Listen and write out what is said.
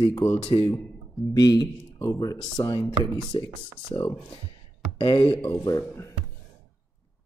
Equal to B over sine 36. So A over